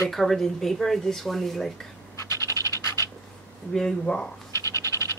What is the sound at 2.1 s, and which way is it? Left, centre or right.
Scratch, left.